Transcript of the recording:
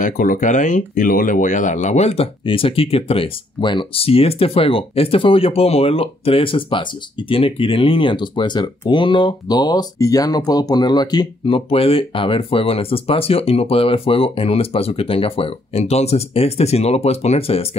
Voy a colocar ahí y luego le voy a dar la vuelta. Y dice aquí que 3. Bueno, si este fuego yo puedo moverlo 3 espacios y tiene que ir en línea, entonces puede ser 1, 2 y ya no puedo ponerlo aquí. No puede haber fuego en este espacio y no puede haber fuego en un espacio que tenga fuego. Entonces este, si no lo puedes poner, se descarta.